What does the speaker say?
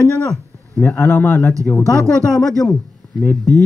Ɲaŋa. Mais Ala m'a latigɛ o don. Ka kota ma gemu. Mais bi.